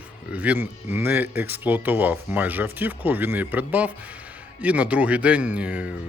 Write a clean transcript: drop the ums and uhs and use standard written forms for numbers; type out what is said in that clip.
Він не експлуатував майже автівку, він її придбав і на другий день.